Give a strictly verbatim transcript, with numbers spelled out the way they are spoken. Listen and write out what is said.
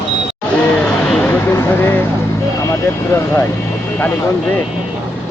যে দীর্ঘদিন ধরে আমাদের ফিরোজ ভাই কালীগঞ্জে।